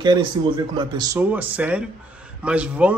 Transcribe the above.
Querem se envolver com uma pessoa, sério, mas vão